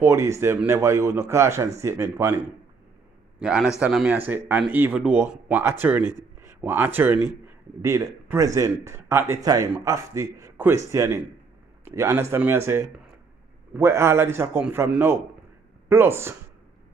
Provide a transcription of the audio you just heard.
Police them never use no caution statement on him. You understand what I say? And even though one attorney did present at the time of the questioning. You understand me I say? Where all of this come from now? Plus,